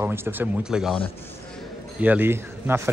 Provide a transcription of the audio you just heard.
Realmente deve ser muito legal, né? E ali na frente.